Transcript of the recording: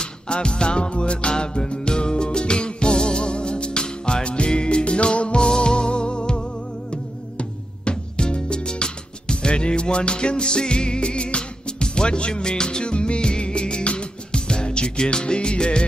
I found what I've been looking for. I need no more. Anyone can see what you mean to me. Magic in the air.